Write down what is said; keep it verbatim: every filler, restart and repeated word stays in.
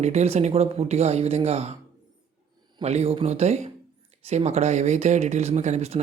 Details అన్నీ కూడా పూర్తిగా ఈ విధంగా మళ్ళీ ఓపెన్ అవుతాయి. సేమ్ అక్కడ ఏవైతే డీటెయిల్స్ మనకు కనిపిస్తున్నాయో.